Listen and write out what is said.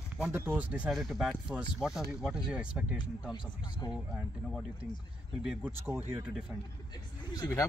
Won the toss, decided to bat first. What is your expectation in terms of score, and what do you think will be a good score here to defend? See, we have